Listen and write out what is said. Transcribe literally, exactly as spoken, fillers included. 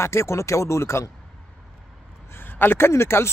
Ate kono kewo dolu kan. Ali kañini kal.